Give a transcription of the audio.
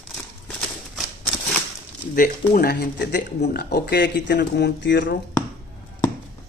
De una, gente, de una. Ok, aquí tiene como un tirro.